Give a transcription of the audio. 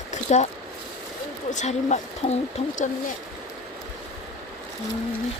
크다. 아이고, 살이 막 통통 쪘네.